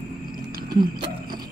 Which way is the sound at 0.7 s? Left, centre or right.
Centre.